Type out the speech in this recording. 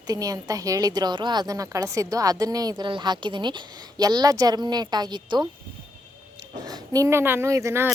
ಅಂತ ಹೇಳಿದರು ಅವರು, ಅದನ್ನು ಕಳಿಸಿದ್ದು, ಅದನ್ನೇ ಇದರಲ್ಲಿ ಹಾಕಿದ್ದೀನಿ. ಎಲ್ಲ ಜರ್ಮಿನೇಟ್ ಆಗಿತ್ತು. ನಿನ್ನೆ ನಾನು ಇದನ್ನು.